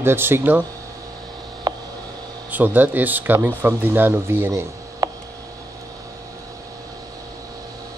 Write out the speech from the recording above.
That signal? So that is coming from the NanoVNA.